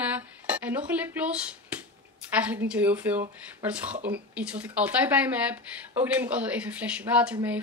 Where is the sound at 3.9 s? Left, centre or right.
Right.